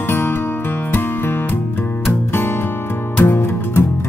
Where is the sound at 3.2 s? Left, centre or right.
Left.